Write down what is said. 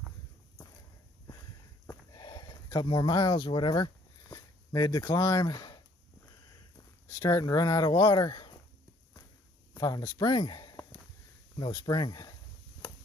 A couple more miles or whatever. Made the climb. Starting to run out of water. Found a spring. No spring.